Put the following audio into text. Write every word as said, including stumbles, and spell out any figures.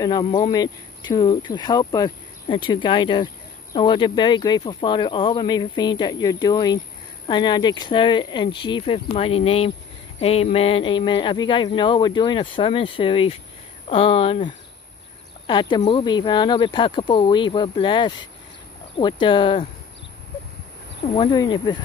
In our moment to, to help us and to guide us. And we're just very grateful, Father, all the amazing things that you're doing. And I declare it in Jesus' mighty name. Amen, amen. As you guys know, we're doing a sermon series on At the Movies. And I know the past couple of weeks we're blessed with the, I'm wondering if it's